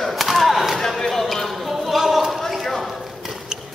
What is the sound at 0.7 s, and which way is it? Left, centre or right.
Basketball bounce, centre.